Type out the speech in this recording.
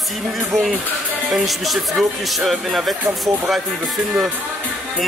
7 Übungen, wenn ich mich jetzt wirklich in der Wettkampfvorbereitung befinde.